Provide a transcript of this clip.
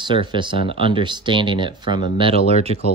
Surface on understanding it from a metallurgical